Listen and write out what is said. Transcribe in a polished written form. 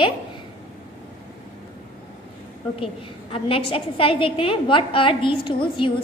Okay, अब next exercise देखते हैं। What are these tools use?